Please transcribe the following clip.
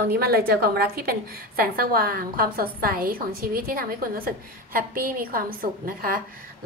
รงนี้มันเลยเจอความรักที่เป็นแสงสว่าง ความสดใสของชีวิตที่ทำให้คุณรู้สึก happy มีความสุขนะคะ